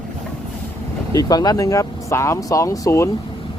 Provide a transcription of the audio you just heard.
อีกฝั่งด้านหนึ่งครับ 320